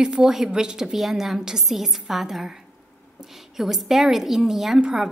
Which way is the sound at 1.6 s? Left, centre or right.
Centre.